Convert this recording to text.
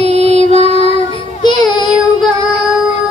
Can you go?